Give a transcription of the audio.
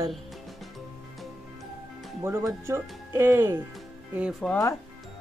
बोलो बच्चों, A for.